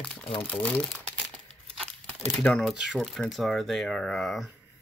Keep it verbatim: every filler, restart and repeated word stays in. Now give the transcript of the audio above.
I don't believe. If you don't know what the short prints are, they are uh,